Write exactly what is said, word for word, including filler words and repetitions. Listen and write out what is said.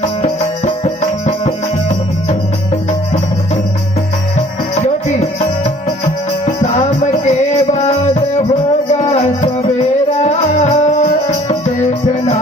क्योंकि शाम के बाद होगा सवेरा, देखना।